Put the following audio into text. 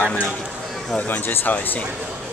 Dominating. Going just how I see.